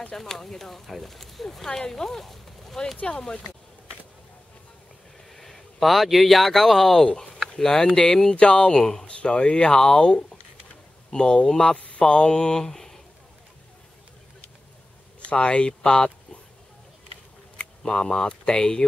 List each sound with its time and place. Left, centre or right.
0.1 s speech: centre
3.2 s speech: centre
5.3 s speech: centre
11.7 s speech: left
12.1 s speech: centre
15.2 s speech: left
17.8 s speech: centre